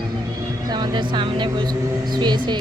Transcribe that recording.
তো আমাদের সামনে শুয়েছে।